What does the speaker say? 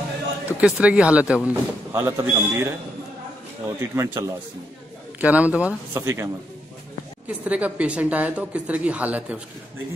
तो किस तरह की हालत है उनकी? हालत अभी गंभीर है और ट्रीटमेंट चल रहा है इसमें। क्या नाम है तुम्हारा? शफीक अहमद। किस तरह का पेशेंट आया तो किस तरह की हालत है उसकी?